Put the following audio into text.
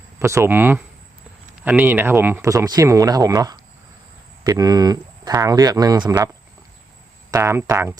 ผสม อันนี้นะครับผมผสมขี้หมูนะครับผมเนาะ เป็นทางเลือกหนึ่งสำหรับ ตามต่าง